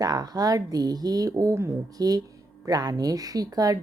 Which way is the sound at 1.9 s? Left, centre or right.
Right.